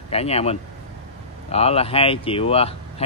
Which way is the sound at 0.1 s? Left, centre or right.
Centre.